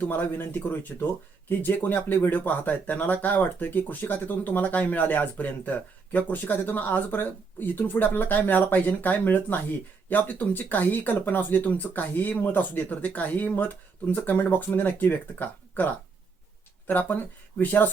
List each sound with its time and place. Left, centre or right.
0.0 s speech: left